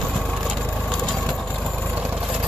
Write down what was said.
(no speech)